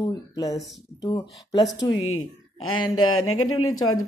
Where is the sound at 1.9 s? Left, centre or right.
Left.